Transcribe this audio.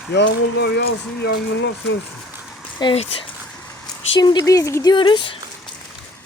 Yağmurlar yağsın, yangınlar sönsün. Evet. Şimdi biz gidiyoruz.